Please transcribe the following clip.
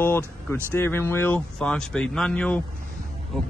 Good steering wheel, 5-speed manual.